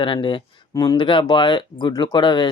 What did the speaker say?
ముందుగా గుడ్లు కూడా.